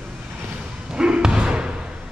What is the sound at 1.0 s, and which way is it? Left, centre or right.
Slam, right.